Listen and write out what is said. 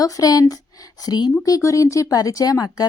Friends, Sreemukhi గురించి పరిచయం.